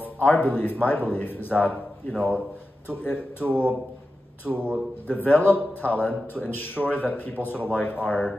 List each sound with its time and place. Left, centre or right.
0.0 s a man's voice: left
2.9 s a man's voice: left
4.6 s a man's voice: right
5.0 s a man's voice: left